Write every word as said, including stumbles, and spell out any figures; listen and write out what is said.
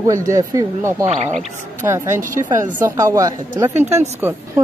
هو الدافي ولا ما عرفت. آه في عين الشيفه الزنقة واحد تما فين تنسكن.